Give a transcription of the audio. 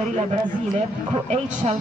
Brasile, Croatia.